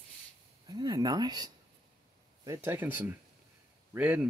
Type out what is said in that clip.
Isn't that nice? They'd taken some red and